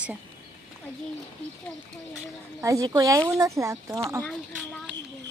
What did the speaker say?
છે. હજી ટીચર કોઈ આવ્યા? હજી કોઈ આવ્યું નથી લાગતું. હં. ડાન્સ વાળા આવી ગયા.